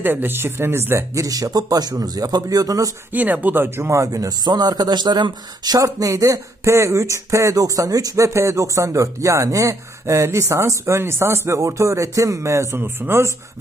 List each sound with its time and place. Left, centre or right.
0.0 s speech: right
3.1 s speech: right
4.5 s speech: right